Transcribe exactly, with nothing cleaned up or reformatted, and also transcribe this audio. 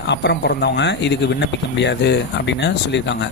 அப்புறம் பிறந்தவங்க இதுக்கு விண்ணப்பிக்க முடியாது அப்படின்னு சொல்லியிருக்காங்க.